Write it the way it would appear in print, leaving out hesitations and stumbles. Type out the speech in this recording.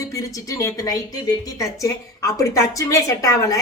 பிரிச்சுட்டு நேற்று நைட்டு வெட்டி தச்சேன். அப்படி தச்சுமே செட் ஆகலை.